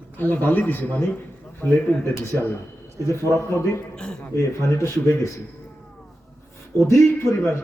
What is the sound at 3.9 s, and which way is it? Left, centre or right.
Speech, centre.